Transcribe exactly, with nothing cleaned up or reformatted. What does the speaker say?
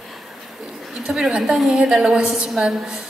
인터뷰를 간단히 해달라고 하시지만.